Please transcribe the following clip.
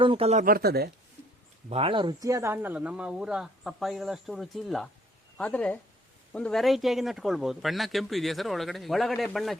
Colour ಬರ್ತದೆ. ಬಹಳ ರುಚಿಯಾದ ಹಣ್ಣಲ್ಲ, ನಮ್ಮ ಊರ ಪಪ್ಪಾಯಿಗಳಷ್ಟು ರುಚಿ ಇಲ್ಲ, ಆದರೆ ಒಂದು ವೆರೈಟಿಯಾಗಿ ನಟ್ಕೊಳ್ಬೋದು. ಬಣ್ಣ ಕೆಂಪು ಇದೆಯಾ ಸರ್ ಒಳಗಡೆ? ಒಳಗಡೆ ಬಣ್ಣ.